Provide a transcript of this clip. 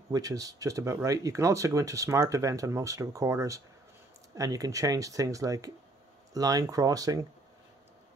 Which is just about right. You can also go into SmartEvent on most of the recorders, and you can change things like line crossing.